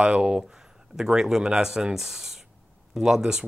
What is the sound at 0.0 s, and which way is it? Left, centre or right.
Speech, right.